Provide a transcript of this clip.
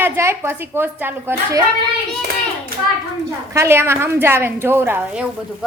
જાય પછી કોર્સ ચાલુ કરશે. ખાલી આમાં સમજાવે ને જોવરાવે એવું બધું.